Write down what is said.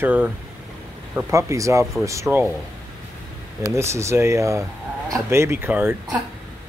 Her puppies out for a stroll. And this is a baby cart.